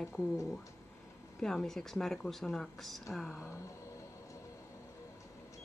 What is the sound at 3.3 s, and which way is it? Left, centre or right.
Speech, left.